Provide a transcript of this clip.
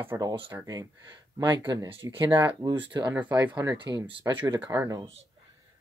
For the All-Star game. My goodness, you cannot lose to under 500 teams, especially the Cardinals.